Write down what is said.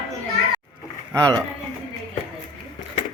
હાલો.